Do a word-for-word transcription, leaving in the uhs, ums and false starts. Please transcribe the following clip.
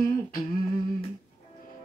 Mm-hmm.